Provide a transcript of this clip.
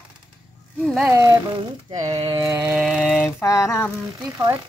ꞌLẹ bớng chẻ pha ꞌnặm ꞌchí khói